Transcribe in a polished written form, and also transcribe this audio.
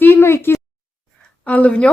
Якісь, але в нього.